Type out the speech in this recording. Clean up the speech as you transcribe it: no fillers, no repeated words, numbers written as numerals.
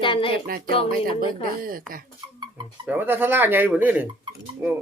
จารย์ แคปหน้าจอไว้ถ้าเบิ่งเด้อค่ะ แต่ว่าแต่ศาลาใหญ่บ่นี่นี่